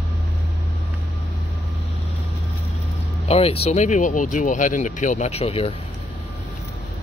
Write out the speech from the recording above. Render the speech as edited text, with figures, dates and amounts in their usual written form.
All right, so maybe what we'll do, we'll head into Peel Metro here.